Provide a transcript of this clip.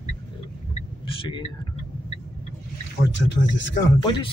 Sige. Pojď se to získal. Pojď.